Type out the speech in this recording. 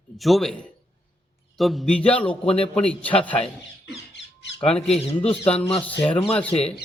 જોવે તો બીજા લોકોને પણ ઈચ્છા થાય, કારણ કે હિન્દુસ્તાનમાં શહેરમાં છે.